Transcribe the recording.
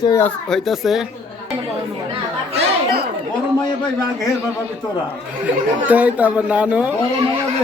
হইতাছে। বড় মাইয়া ভাই বাঘের বাবা তোরা। তাই তারপর নানু। বড় মাইয়া।